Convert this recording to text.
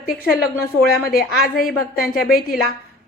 प्रत्यक्ष लग्न सोहळ्यामध्ये आजही भक्तांच्या भेटीला.